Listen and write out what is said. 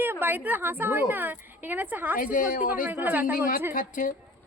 বাড়িতে হাসা হয় না, এখানে হচ্ছে হাসছি, সত্যি আমার এগুলো ব্যথা করছে। খাচ্ছে।